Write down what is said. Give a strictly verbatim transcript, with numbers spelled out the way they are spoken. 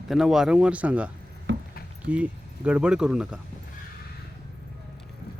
त्यांना वारंवार सांगा की गडबड करू नका.